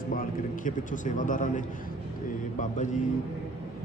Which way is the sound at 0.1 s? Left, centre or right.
Left.